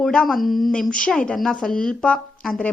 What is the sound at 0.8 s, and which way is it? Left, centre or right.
Speech, centre.